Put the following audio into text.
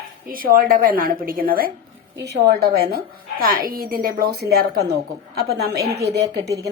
ഈ ഷോൾഡർ എന്നാണ് പിടിക്കുന്നത്. ഈ ഷോൾഡർ എന്ന് ഇതിന്റെ ബ്ലൗസിന്റെ ഇറക്കം നോക്കും. അപ്പം എനിക്ക് ഇതേ കിട്ടിയിരിക്കുന്ന.